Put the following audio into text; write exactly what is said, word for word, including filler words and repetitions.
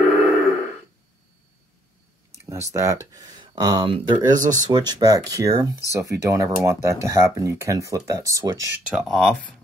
That's that. Um, there is a switch back here, so if you don't ever want that to happen, you can flip that switch to off.